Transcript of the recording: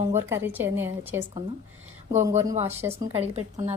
గోంగూర curry చేసుకుందాం. గోంగూరని wash చేసుకుని కడిగి పెట్టుకున్న.